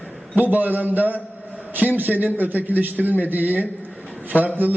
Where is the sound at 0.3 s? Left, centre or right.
Right.